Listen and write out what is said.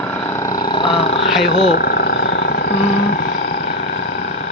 I hope.